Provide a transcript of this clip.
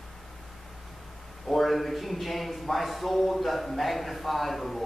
Or in the King James, my soul doth magnify the Lord.